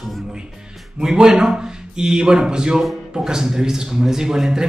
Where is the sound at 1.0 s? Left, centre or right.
Centre.